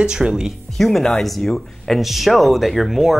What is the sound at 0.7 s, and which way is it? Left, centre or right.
Speech, centre.